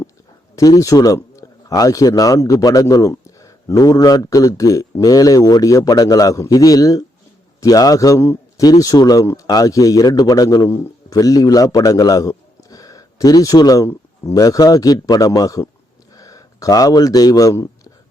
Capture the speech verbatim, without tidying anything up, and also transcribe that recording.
திரிசூலம் ஆகிய நான்கு படங்களும் நூறு நாட்களுக்கு மேலே ஓடிய படங்களாகும். இதில் தியாகம், திரிசூலம் ஆகிய இரண்டு படங்களும் வெள்ளி விழா படங்களாகும். திரிசூலம் மெகா ஹிட் படமாகும். காவல் தெய்வம்.